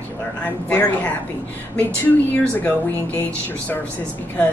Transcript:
I'm very happy. I mean, 2 years ago, we engaged your services because